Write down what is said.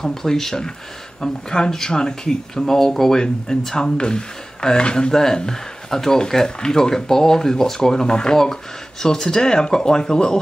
Completion. I'm kind of trying to keep them all going in tandem, and then you don't get bored with what's going on my blog. So today I've got like a little